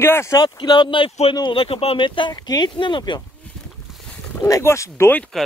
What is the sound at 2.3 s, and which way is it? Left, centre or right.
Speech, left.